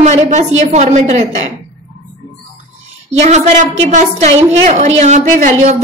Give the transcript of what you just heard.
हमारे पास ये फॉर्मेट रहता है। यहाँ पर आपके पास टाइम है और यहाँ पे वैल्यू ऑफ।